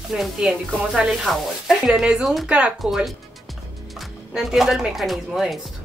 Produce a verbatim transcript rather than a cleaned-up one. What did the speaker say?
No entiendo. ¿Y cómo sale el jabón? Miren, es un caracol. No entiendo el mecanismo de esto.